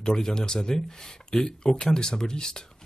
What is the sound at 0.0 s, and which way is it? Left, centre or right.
Speech, centre.